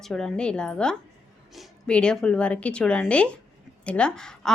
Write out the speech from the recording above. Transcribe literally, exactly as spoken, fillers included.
చూడండి, ఇలాగా video full వరకు చూడండి. ఇలా.